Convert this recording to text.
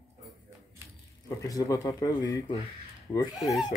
Só precisa botar a película. Gostei, sabe?